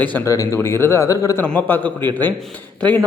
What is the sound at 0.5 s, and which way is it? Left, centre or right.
Speech, left.